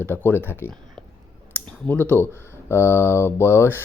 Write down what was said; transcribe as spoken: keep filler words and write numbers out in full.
করে থাকি। মূলত বয়স।